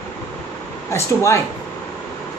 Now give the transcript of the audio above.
As to why.